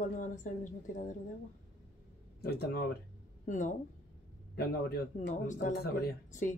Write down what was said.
Igual me van a hacer el mismo tiradero de agua. Ahorita no abre. No. Ya no abrió. No, está antes abría. Sí.